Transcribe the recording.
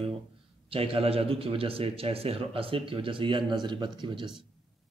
چاہے کالا جادو کی وجہ سے، چاہے سحر و آسیب کی وجہ سے یا نظر بد کی وجہ سے۔